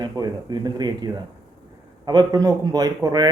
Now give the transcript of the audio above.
പോയതാണ്, വീണ്ടും ക്രിയേറ്റ് ചെയ്തതാണ്. അപ്പോൾ എപ്പോഴും നോക്കുമ്പോൾ അതിൽ കുറേ.